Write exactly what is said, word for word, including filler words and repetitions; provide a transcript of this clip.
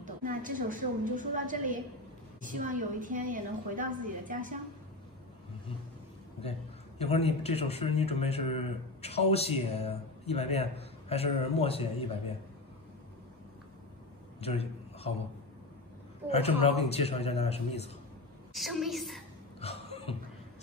那这首诗我们就说到这里，希望有一天也能回到自己的家乡。嗯，OK，一会儿你这首诗你准备是抄写一百遍，还是默写一百遍？就是好吗？还是这么着，给你介绍一下大概什么意思？什么意思？